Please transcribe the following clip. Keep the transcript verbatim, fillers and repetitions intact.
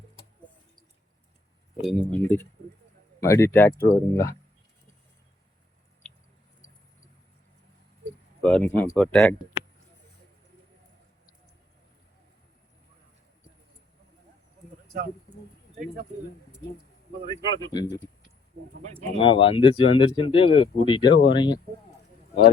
பாருங்க வண்டி மறுபடியும் டிராக்டர் வருங்களா பாருங்க. இப்போ டிராக்டர் ஆமா வந்துருச்சு வந்துருச்சுன்ட்டு கூட்டிகிட்டே போகிறீங்க.